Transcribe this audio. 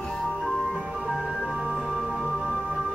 (no speech)